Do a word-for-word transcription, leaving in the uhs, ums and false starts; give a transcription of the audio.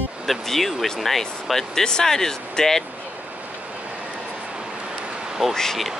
The view is nice, but this side is dead. Oh shit.